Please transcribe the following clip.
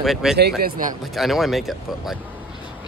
Wait, wait. Take this now. Like, I know I make it, but like.